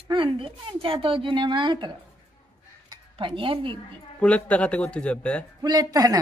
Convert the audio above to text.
ಅಂದು ಅಂಚ ತೋಜುನೆ ಮಾತ್ರ ಪನಿಯರ್ದಿದ್ದಿ. ಪುಳೆತ್ತ ಕತೆ ಗೊತ್ತು ಜಬ್ಬೆ? ಪುಳೆತ್ತನ.